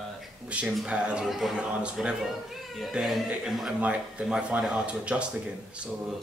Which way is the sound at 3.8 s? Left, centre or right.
Centre.